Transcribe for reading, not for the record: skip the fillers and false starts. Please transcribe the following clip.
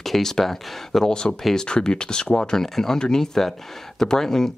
Caseback that also pays tribute to the squadron. And underneath that, the Breitling